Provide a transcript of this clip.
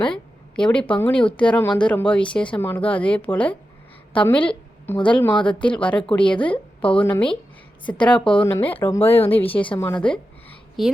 எப்படி பங்குனி உத்திரம் வந்து ரொம்ப விசேஷமானதோ அதே போல் தமிழ் முதல் மாதத்தில் வரக்கூடியது பௌர்ணமி, சித்ரா பௌர்ணமி ரொம்பவே வந்து விசேஷமானது.